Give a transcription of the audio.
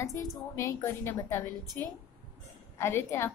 છે. જો મેં કરીને બતાવેલું છે આ રીતે.